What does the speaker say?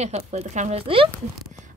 Hopefully the camera's...